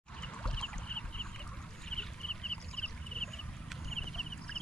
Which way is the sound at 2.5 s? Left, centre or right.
Left.